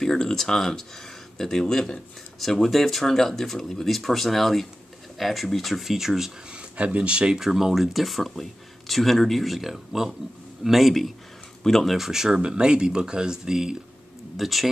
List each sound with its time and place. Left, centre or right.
0.0 s speech: centre
6.5 s speech: right
7.4 s speech: centre